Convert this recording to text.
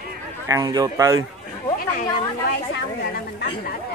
Ăn vô tư. Cái này là mình quay xong rồi là mình bấm lại.